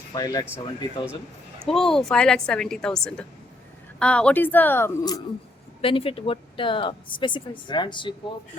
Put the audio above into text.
5,70,000. Oh, 5,70,000. What is the benefit? What specifies? Grand Seiko.